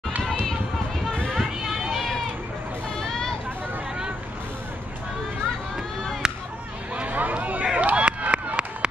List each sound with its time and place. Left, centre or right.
1.4 s run: centre
3.0 s hubbub: centre
6.2 s chop: centre
7.0 s a sound: right
7.6 s run: right